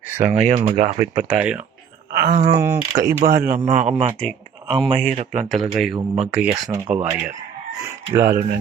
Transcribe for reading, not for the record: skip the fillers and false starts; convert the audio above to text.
Sa ngayon, mag-aapit pa tayo. Ang kaibahan lang mga kamatik, ang mahirap lang talaga yung magkayas ng kawayan. Lalo na.